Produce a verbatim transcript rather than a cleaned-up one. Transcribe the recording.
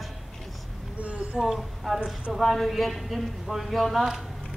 Po aresztowaniu jednym zwolniona.